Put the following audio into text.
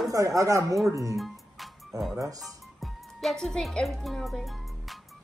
Looks like I got more than you. Oh, that's. You have to take everything out there.